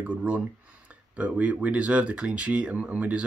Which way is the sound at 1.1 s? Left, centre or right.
Centre.